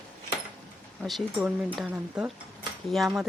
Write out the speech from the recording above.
अशी 2 मिनटानंतर की यामध्ये.